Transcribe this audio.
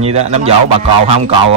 Như đó, đám giỗ bà cồ không cồ.